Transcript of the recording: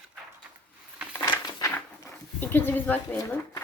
İlk önce biz bakmayalım.